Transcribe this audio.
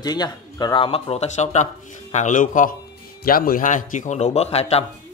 Chiến nha, Crown Max Protect 600, hàng lưu kho, giá 12, chỉ không đủ bớt 200.